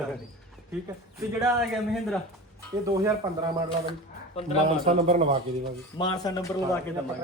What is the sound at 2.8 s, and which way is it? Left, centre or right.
Speech, centre.